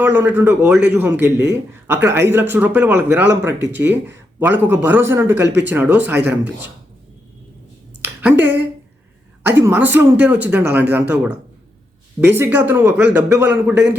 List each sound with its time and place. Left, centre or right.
0.0 s a man's voice: centre
6.2 s speech: right
8.0 s a sound: centre
9.4 s a man's voice: centre
12.2 s a man's voice: centre